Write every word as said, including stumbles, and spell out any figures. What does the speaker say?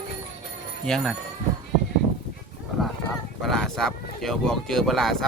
อิหยังนั่น ปลาร้าซับ ปลาร้าซับเจอบองเจอปลาร้าซับ.